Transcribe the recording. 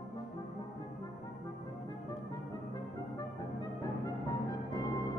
(no speech)